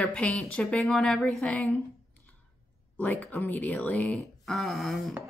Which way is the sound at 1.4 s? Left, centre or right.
Left.